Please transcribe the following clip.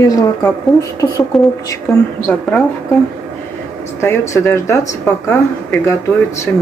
Нарезала капусту с укропчиком, заправка. Остается дождаться, пока приготовится.